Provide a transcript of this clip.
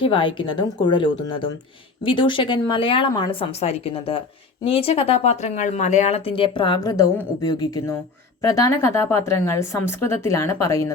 വായിക്കുന്നതും കുഴലൂതുന്നതും. വിദൂഷകൻ മലയാളമാണ് സംസാരിക്കുന്നത്. നീച കഥാപാത്രങ്ങൾ മലയാളത്തിന്റെ പ്രാകൃതവും ഉപയോഗിക്കുന്നു. പ്രധാന കഥാപാത്രങ്ങൾ സംസ്കൃതത്തിലാണ് പറയുന്നത്.